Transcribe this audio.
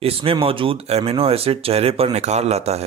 इसमें मौजूद amino acid चेहरे पर निखार लाता है।